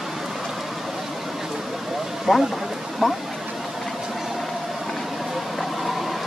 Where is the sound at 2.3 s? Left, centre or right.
Centre.